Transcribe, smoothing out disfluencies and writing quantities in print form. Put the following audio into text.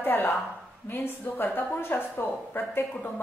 त्याला, मीन्स जो कर्ता पुरुष असतो प्रत्येक कुटुंबात.